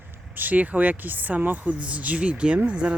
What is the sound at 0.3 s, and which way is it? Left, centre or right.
Speech, right.